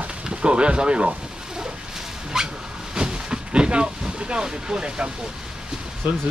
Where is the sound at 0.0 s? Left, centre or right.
Right.